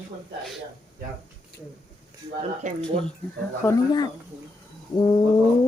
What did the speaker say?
คนจ่ายยัง ยัง น้ำแข็งบด นะคะขออนุญาต โอ้